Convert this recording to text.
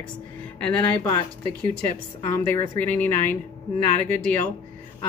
And then I bought the Q-tips. They were $3.99. Not a good deal.